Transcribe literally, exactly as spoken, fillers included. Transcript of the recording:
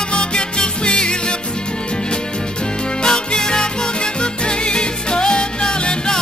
Forget your sweet lips? How can I forget the taste? Oh, darling,